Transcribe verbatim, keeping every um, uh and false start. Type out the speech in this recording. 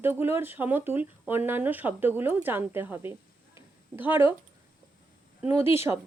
শব্দগুলোর সমতুল অন্যান্য শব্দগুলোও জানতে হবে। ধরো নদী শব্দ।